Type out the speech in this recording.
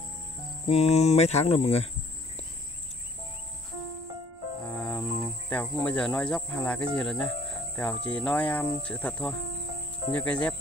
Mấy tháng rồi mọi người. Tèo không bao giờ nói dốc hay là cái gì rồi nha. Tèo chỉ nói sự thật thôi. Như cái dép.